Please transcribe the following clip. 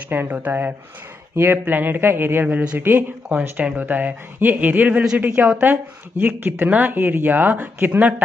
होता है। ये प्लेनेट का aerial velocity constant होता है। ये एरियल वेलोसिटी क्या होता है? ये कितना एरिया कितना।